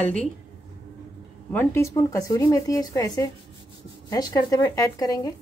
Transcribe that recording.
हल्दी, 1 टीस्पून कसूरी मेथी है, इसको ऐसे मैश करते हुए ऐड करेंगे।